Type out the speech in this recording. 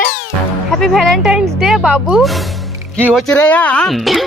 Happy Valentine's day বাবু। কি হয়েছে রে?